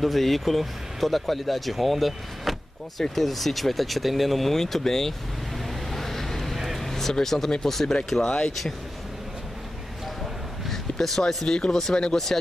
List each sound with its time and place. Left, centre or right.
0.0 s speech: centre
5.9 s a sound: centre
7.6 s speech: centre
8.3 s speech: left
10.7 s speech: centre
11.5 s speech: left